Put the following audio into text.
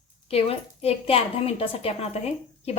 केवळ 1 ते अर्धा मिनिटासाठी आपण आता हे ही.